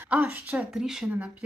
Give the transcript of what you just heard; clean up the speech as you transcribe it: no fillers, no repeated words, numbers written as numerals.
А ще тріщини на